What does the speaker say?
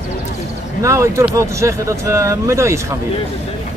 Nou, ik durf wel te zeggen dat we medailles gaan winnen.